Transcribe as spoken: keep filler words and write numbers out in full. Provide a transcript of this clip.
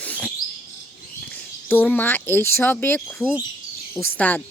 তোর মা এইসবে খুব উস্তাদ।